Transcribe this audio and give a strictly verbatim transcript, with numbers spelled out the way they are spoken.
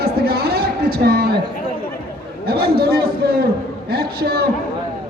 কাছ থেকে আরো একটি ছয় এবং দলীয় স্কোর একশো।